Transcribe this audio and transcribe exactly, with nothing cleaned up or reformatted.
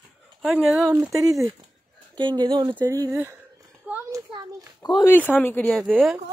இங்கே ஏதோ ஒன்று தெரியுது. ஓகே, இங்கே ஏதோ ஒன்று தெரியுது. கோவில் சாமி. கோவில் சாமி கிடையாது.